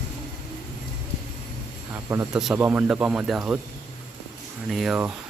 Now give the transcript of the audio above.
आपण आता सभामंडपामध्ये आहोत आणि.